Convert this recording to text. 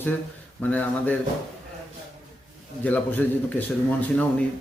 মানে আমাদের জেলা পরিষদের যিনি কেশরী মোহন সিনহা, উনি